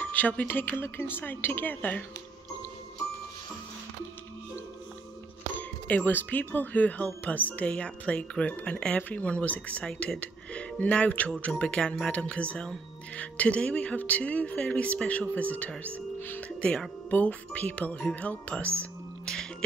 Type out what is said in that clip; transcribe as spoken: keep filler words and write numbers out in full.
Shall we take a look inside together? It was People Who Help Us Day at Playgroup, and everyone was excited. Now, children, began Madame Gazelle, today we have two very special visitors. They are both people who help us.